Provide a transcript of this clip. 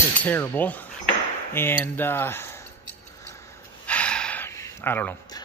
They're terrible. And I don't know.